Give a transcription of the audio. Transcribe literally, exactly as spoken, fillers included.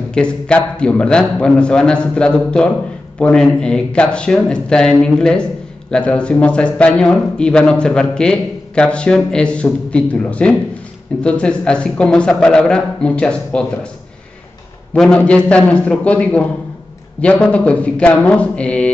Que es caption, ¿verdad? Bueno, se van a su traductor, ponen eh, caption, está en inglés, la traducimos a español y van a observar que caption es subtítulo, ¿sí? Entonces, así como esa palabra, muchas otras. Bueno, ya está nuestro código. Ya cuando codificamos, eh,